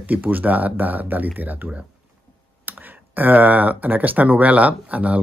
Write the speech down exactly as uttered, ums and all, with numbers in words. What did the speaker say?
Tipus de, de, de literatura. Eh, en aquesta novel·la, en el